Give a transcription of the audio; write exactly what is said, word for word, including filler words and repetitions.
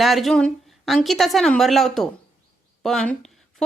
Arjun अंकिताचा number लावतो, पण.